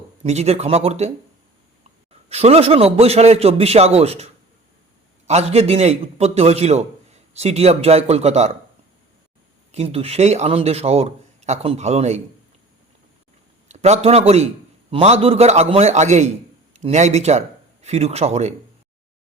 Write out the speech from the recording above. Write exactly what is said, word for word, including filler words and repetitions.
নিজেদের ক্ষমা করতে? ষোলোশো নব্বই সালের চব্বিশে আগস্ট আজকের দিনেই উৎপত্তি হয়েছিল city of joy কলকাতার। কিন্তু সেই আনন্দের শহর এখন ভালো নেই। প্রার্থনা করি, মা দুর্গার আগমনের আগেই ন্যায় বিচার ফিরুক শহরে।